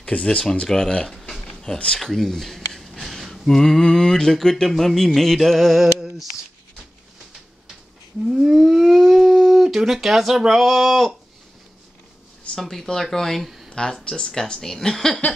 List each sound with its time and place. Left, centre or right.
0.0 s speech: left; by 6.0 s centre
8.3 s speech: centre
12.5 s speech: centre
13.7 s a sound: centre
13.9 s speech: centre